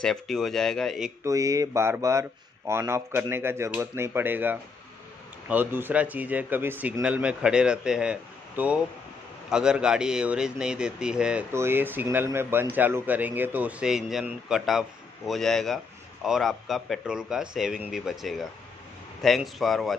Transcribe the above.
Safety हो जाएगा। एक तो ये बार बार ऑन ऑफ करने का ज़रूरत नहीं पड़ेगा, और दूसरा चीज़ है कभी सिग्नल में खड़े रहते हैं तो अगर गाड़ी एवरेज नहीं देती है तो ये सिग्नल में बंद चालू करेंगे तो उससे engine cut off हो जाएगा और आपका पेट्रोल का सेविंग भी बचेगा। Thanks for watching.